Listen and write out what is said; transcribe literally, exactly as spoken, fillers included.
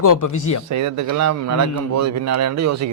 இப்போ விஷயம். செய்ததுக்கெல்லாம் நடக்கும் போது பின்னாலே என்று யோசிக்கிறேன்.